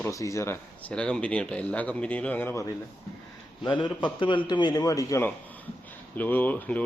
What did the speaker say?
പ്രൊസീജിയറാണ് ചില കമ്പനി കേട്ടോ, എല്ലാ കമ്പനിയിലും അങ്ങനെ പറയില്ല. എന്നാലും ഒരു 10 ബെൽറ്റ് മിനിമം അടിക്കണം. ലോഡ്.